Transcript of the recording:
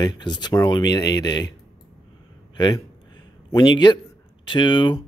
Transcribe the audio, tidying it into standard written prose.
Because tomorrow will be an A day. Okay? When you get to